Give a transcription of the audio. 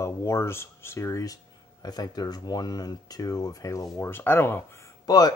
Wars series. I think there's 1 and 2 of Halo Wars. I don't know. But